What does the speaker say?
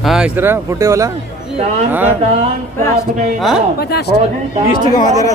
हाँ, इस तरह फुटे वाला। हाँ? 50 20 टका वहाँ दे रहा।